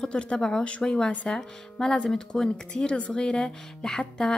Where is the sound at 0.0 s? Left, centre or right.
Left.